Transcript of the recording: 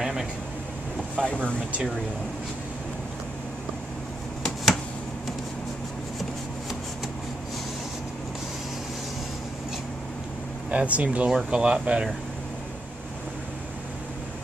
Ceramic fiber material. That seemed to work a lot better.